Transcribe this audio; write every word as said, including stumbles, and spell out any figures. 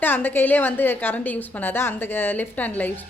அந்த கையிலே வந்து கரண்டி யூஸ் பண்ணாத, அந்த left handle use.